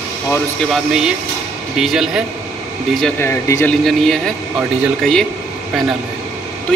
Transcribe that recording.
और उसके बाद में ये डीजल है, डीजल इंजन ये है और डीजल का ये पैनल है। तो।